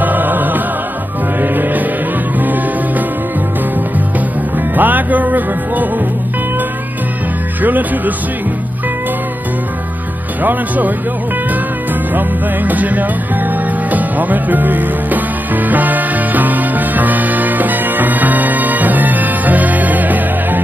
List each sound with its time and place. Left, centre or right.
0.0 s music: right
4.7 s music: right
7.6 s music: right
12.1 s music: right